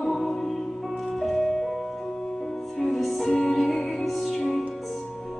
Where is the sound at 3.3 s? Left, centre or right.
Left.